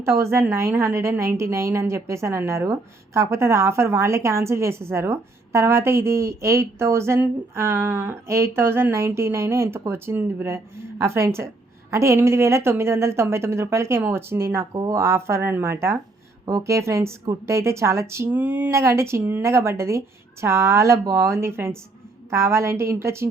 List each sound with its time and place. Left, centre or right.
0.0 s a woman's voice: right
14.7 s speech: right
14.9 s a woman's voice: right
18.3 s a sound: right
18.7 s a woman's voice: right